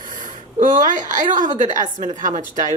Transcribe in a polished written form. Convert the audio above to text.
Ooh, I don't have a good estimate of how much dye